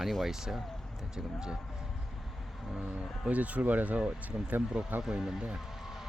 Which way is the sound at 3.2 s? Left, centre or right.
Right.